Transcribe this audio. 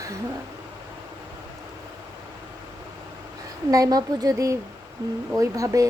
নাইমাপু যদি ওইভাবে।